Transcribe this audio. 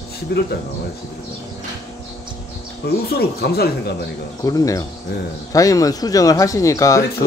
11월 달에 나와요. 11월 달에. 억수로 감사하게 생각한다니까. 그렇네요. 예. 사장님은 수정을 하시니까 그렇죠.